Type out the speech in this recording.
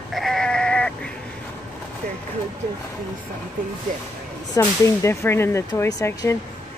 There could just be something different. Something different in the toy section?